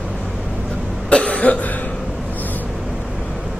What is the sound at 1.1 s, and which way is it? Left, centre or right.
Cough, left.